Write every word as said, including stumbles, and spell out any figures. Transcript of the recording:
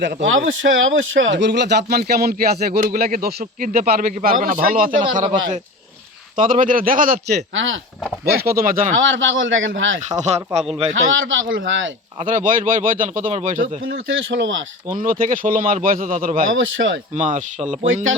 দেখাতে হবে। অবশ্যই অবশ্যই। গরুগুলা জাতমান কেমন কি আছে, গরুগুলা কি দর্শক কিনতে পারবে কি পারবে না, ভালো আছে না খারাপ আছে। তো আতর ভাই যেটা দেখা যাচ্ছে, হ্যাঁ, বয়স কত মাস জানান? খাওয়ার পাগল দেখেন ভাই, খাওয়ার পাগল ভাই, তাই। খাওয়ার পাগল ভাই। আতর ভাই বয়স বয়স বয়স জান কত মাস বয়স আছে? পনেরো থেকে ষোলো মাস। পনেরো থেকে ষোলো মাস বয়স আছে আতর ভাই। অবশ্যই। মাশাআল্লাহ। পনেরো।